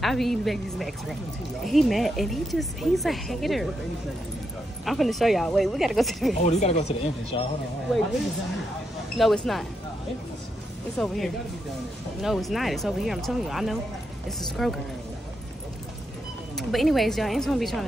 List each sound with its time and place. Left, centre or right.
0.0 s a woman's voice: centre
4.8 s a woman's voice: centre
6.4 s speech: left
9.2 s a woman's voice: centre
11.0 s a woman's voice: centre
16.5 s a woman's voice: centre